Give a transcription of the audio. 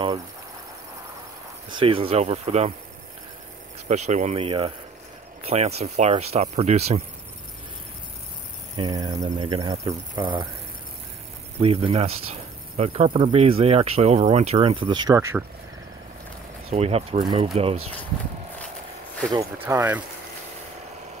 The season's over for them, especially when the plants and flowers stop producing. And then they're going to have to leave the nest. But carpenter bees, they actually overwinter into the structure. So we have to remove those because over time,